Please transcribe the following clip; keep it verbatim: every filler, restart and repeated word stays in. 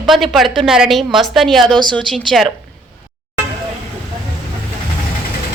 ఇబ్బంది పడుతున్నారని మస్తాన్ యాదవ్ సూచించారు.